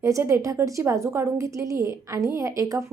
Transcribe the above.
याच्या देठाकडची बाजू काढून घेतलेली आहे आणि या एका.